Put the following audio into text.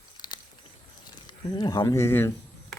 หอมฮี